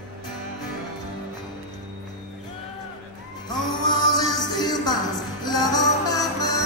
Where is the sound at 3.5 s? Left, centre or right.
Centre.